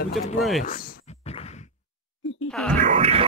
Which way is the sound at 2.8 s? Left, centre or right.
Right.